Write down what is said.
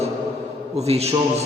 Увійшов.